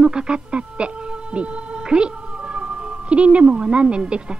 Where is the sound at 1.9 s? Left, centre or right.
Right.